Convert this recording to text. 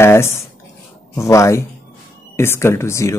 Dash y equal to 0।